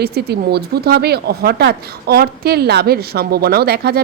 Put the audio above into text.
পরিস্থিতি মজবুত হবে। হঠাৎ অর্থের লাভের সম্ভাবনাও দেখা যাবে।